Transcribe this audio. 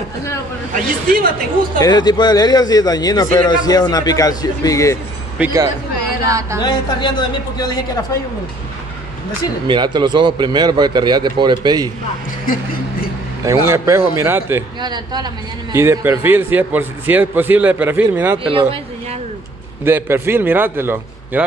Allí sí, va, te gusta. Ese tipo de alergia sí es dañino, pero sí es una pica. No es estar riendo de mí porque yo dije que era feo, man. Decirle. Mírate los ojos primero para que te rías de pobre Pey. En un espejo, mírate. Yo ahora toda la mañana me Y de perfil, si es posible de perfil, míratelo. Yo voy a enseñar. De perfil, míratelo. Mira.